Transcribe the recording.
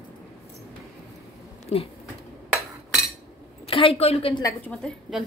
ନେ, ଖାଇ କହିଲୁ କେମିତି ଲାଗୁଛି ମୋତେ ଜଲ୍ଦି।